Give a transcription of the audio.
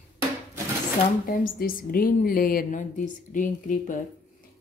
Sometimes this green layer, no, this green creeper,